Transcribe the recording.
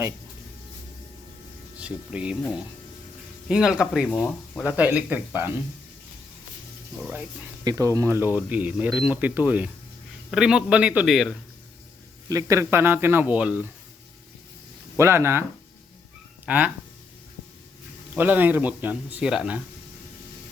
Right. Si Primo. Hingal ka, Primo. Wala tayo electric pan. Alright. Ito mga lodi. May remote ito eh. Remote ba nito, dear? Electric pan natin na wall. Wala na? Ha? Wala na yung remote niyan. Sira na.